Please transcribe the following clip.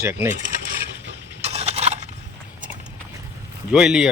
છે કે નહીં, જોઈ લઈએ.